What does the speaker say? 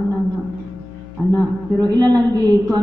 Ana, pero ila lang gi.